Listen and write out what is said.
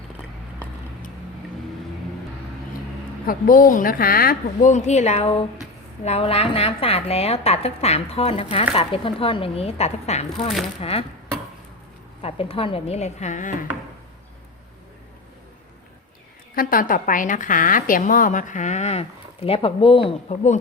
ผักบุ้งนะคะ ผักบุ้งที่เราล้างน้ำสะอาดแล้ว ตัดสัก3ท่อนนะคะ ตัดเป็นท่อนๆแบบนี้ ตัดสัก3ท่อนนะคะ ตัดเป็นท่อนแบบนี้เลยค่ะ ขั้นตอนต่อไปนะคะ เตรียมหม้อมาค่ะ แล้วผักบุ้ง